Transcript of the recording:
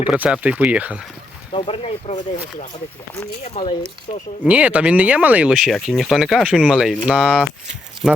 Прицеп та й поїхали. Та оберни і проведи його сюди, ходи сюди. Він не є малий, то що. Ні, та він не є малий лощек, і ніхто не каже, що він малий. На